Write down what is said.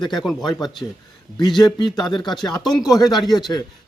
দেখে এখন ভয় পাচ্ছে। বিজেপি তাদের কাছে আতঙ্ক হয়ে দাঁড়িয়েছে।